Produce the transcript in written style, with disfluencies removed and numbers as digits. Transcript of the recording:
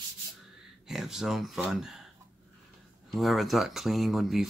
Have some fun. Whoever thought cleaning would be